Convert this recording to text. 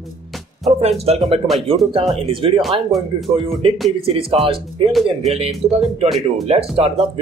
Hello friends, welcome back to my YouTube channel. In this video, I am going to show you Dig TV series cast, real age and real name 2022. Let's start the